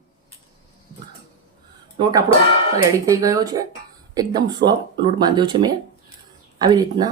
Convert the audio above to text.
લોટ આપણો રેડી થઈ ગયો છે. એકદમ સોફ્ટ લોટ બાંધ્યો છે મેં આવી રીતના.